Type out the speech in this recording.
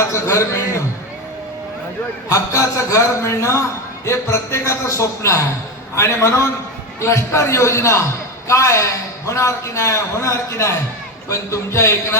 घर मिळणं, हक्काचं घर मिळणं हे प्रत्येकाचं स्वप्न आहे. आणि म्हणून क्लस्टर योजना काय आहे, होणार की नाही, होणार की नाही, पण तुमच्या एकनाथ.